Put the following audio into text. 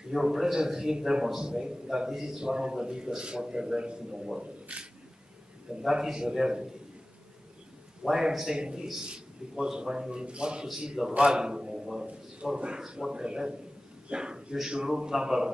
Your presence here demonstrates that this is one of the biggest sport events in the world. And that is the reality. Why I'm saying this? Because when you want to see the value of a sport event, you should look number